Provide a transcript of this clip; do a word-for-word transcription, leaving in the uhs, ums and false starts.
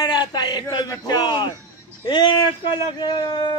आता एक विचार एक लक्ष.